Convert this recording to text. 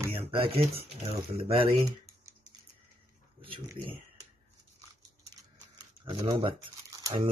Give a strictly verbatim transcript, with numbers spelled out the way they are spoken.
We unpack it. I open the battery, which will be, I don't know, but I